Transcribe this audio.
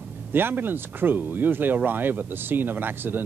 The ambulance crew usually arrive at the scene of an accident.